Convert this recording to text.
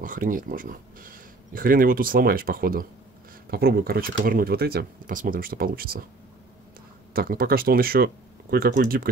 Охренеть можно. И хрен его тут сломаешь, походу. Попробую, короче, ковырнуть вот эти. Посмотрим, что получится. Так, ну пока что он еще кое-какую гибкость.